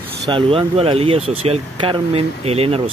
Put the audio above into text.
Saludando a la líder social Carmen Elena Rosales.